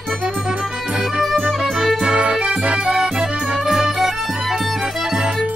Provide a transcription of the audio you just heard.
(no speech)